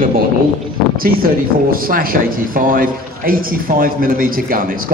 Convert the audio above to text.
Model T-34/85, 85mm gun. It's got